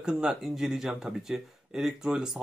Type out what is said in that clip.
Yakından inceleyeceğim tabii ki. Elektro ile.